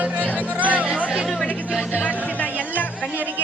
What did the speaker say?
ಜ್ಯೋತಿಯನ್ನು ಬೆಳಗಿಸಿ ಉದ್ಘಾಟಿಸಿದ ಎಲ್ಲ ಗಣ್ಯರಿಗೆ.